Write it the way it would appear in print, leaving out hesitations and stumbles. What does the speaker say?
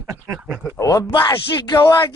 وبعشي الجواد.